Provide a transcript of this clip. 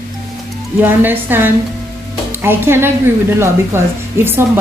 You understand? I can agree with the law because if somebody